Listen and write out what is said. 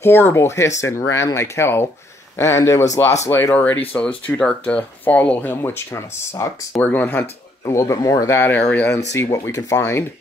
Horrible hiss and ran like hell. And it was last light already, so it was too dark to follow him, which kind of sucks. We're going to hunt a little bit more of that area and see what we can find.